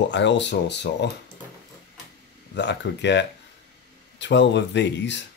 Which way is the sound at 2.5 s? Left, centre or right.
Left.